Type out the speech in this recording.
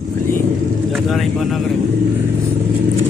ज़्यादा नहीं बना करो।